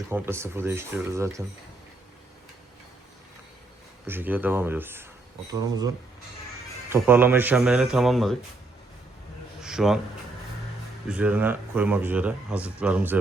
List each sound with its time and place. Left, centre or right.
0.1 s speech: centre
4.0 s speech: centre
6.9 s speech: centre
9.6 s speech: centre
11.1 s speech: centre